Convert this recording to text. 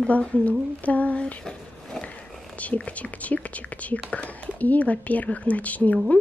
Вовнутрь. Чик-чик-чик-чик-чик. И, во-первых, начнем.